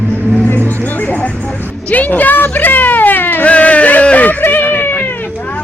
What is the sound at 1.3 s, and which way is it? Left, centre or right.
Music, left.